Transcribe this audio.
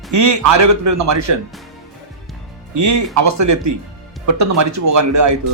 ഈ ആരോഗ്യത്തിലിരുന്ന മനുഷ്യൻ ഈ അവസ്ഥയിലെത്തി പെട്ടെന്ന് മരിച്ചു പോകാൻ ഇടയായി.